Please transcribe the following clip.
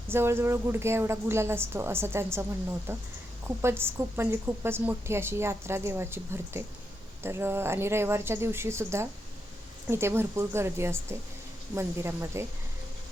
जवळजवळ गुडघ्या एवढा गुलाल असतो असं त्यांचं म्हणणं होतं. खूपच खूप म्हणजे खूपच मोठी अशी यात्रा देवाची भरते. तर आणि रविवारच्या दिवशीसुद्धा इथे भरपूर गर्दी असते मंदिरामध्ये.